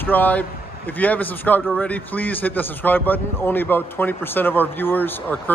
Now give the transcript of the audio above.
Subscribe. If you haven't subscribed already, please hit the subscribe button. Only about 20% of our viewers are currently.